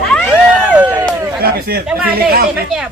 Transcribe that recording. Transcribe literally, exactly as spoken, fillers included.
ไปซื้อ แต่ว่าได้ได้มาแก้